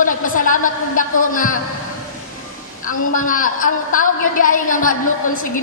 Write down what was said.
Nagpasalamat kog dako nga ang tao gyud diay nga mahadlokon sa Ginoo.